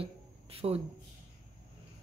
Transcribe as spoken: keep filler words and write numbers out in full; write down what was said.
Food.